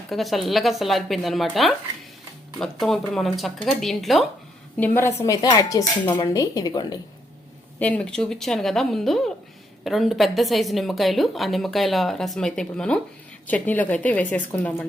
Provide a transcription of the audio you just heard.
చక్కగా చల్లగా చల్లారిపోయింది అనమాట మొత్తం. ఇప్పుడు మనం చక్కగా దీంట్లో నిమ్మరసం అయితే యాడ్ చేసుకుందామండి. ఇదిగోండి, నేను మీకు చూపించాను కదా ముందు 2 పెద్ద సైజు నిమ్మకాయలు. ఆ నిమ్మకాయల రసం అయితే ఇప్పుడు మనం చట్నీలోకి అయితే వేసేసుకుందామండి.